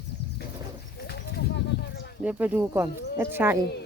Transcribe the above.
เดี๋ยวไปดูก่อนแอดชัย